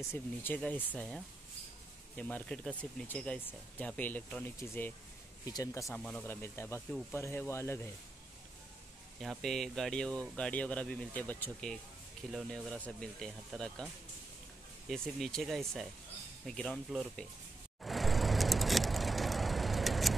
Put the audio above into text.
सिर्फ नीचे का हिस्सा है, ये मार्केट का सिर्फ नीचे का हिस्सा है जहाँ पे इलेक्ट्रॉनिक चीज़ें, किचन का सामान वगैरह मिलता है। बाकी ऊपर है वो अलग है। यहाँ पे गाड़ी वगैरह भी मिलते हैं, बच्चों के खिलौने वगैरह सब मिलते हैं हर तरह का। ये सिर्फ नीचे का हिस्सा है, मैं ग्राउंड फ्लोर पे।